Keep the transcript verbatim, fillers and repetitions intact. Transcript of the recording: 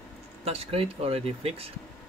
Touchscreen already fixed.